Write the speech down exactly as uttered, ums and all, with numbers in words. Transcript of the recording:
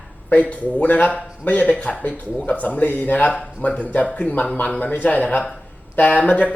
ไปถูนะครับ ไม่ใช่ไปขัดไปถูกับสำลีนะครับ มันถึงจะขึ้นมันๆมันไม่ใช่นะครับ แต่มันจะ